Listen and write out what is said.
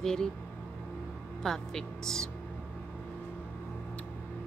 Very perfect.